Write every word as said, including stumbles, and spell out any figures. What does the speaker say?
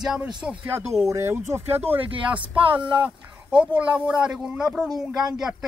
Siamo il soffiatore, un soffiatore che a spalla o può lavorare con una prolunga anche a